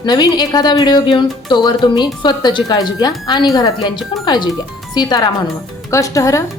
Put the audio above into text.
नवीन एखादा व्हिडिओ घेऊन. तोवर तुम्ही स्वतःची काळजी घ्या आणि घरातल्यांची पण काळजी घ्या. सीताराम हनुमान. कष्टहर.